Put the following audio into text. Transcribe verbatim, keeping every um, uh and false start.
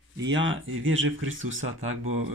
Ja wierzę w Chrystusa, tak, bo